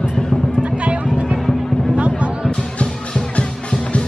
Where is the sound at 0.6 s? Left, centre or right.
Right.